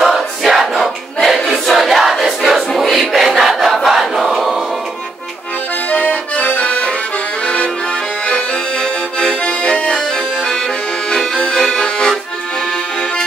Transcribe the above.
Τσιάνο, με τους τσολιάδες ποιος μου είπε να τα βάνω.